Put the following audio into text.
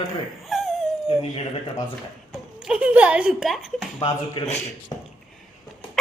ಇದನ್ನ ಇಲ್ಲಿ ಇಡ್ಬೇಕ್ರಿ ಬಾಜುಕ. ಬಾಜುಕ. ಬಾಜುಕ್ ಇಡ್ಬೇಕ್ರಿ.